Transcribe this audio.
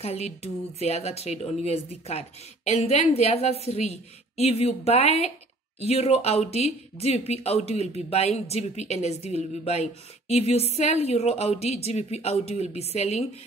do the other trade on USD CAD. And then the other three, if you buy Euro Audi, GBP Audi will be buying, GBP NZD will be buying. If you sell Euro Audi, GBP Audi will be selling.